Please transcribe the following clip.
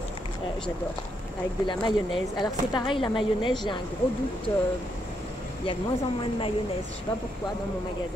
J'adore. Avec de la mayonnaise. Alors c'est pareil, la mayonnaise, j'ai un gros doute. Il y a de moins en moins de mayonnaise. Je ne sais pas pourquoi dans mon magasin.